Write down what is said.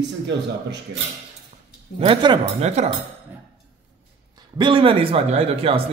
Nisam htio zaprške raditi. Ne treba, ne treba. Bili meni izvadio, ajde dok ja.